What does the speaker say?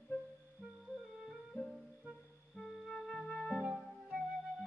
(no speech)